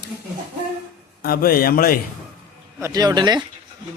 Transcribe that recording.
അപ്പൊ നമ്മളേ ഒറ്റ ചവിട്ടില്ലേ.